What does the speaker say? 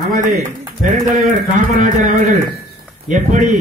நமது பெருந்தலைவர் காமராஜர் அவர்கள் எப்படி